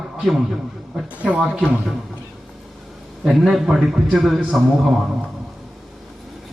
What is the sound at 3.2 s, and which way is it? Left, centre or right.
Speech, centre.